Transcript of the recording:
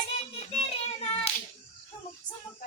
लेते तेरे नारी. ठुमुक ठुमुक.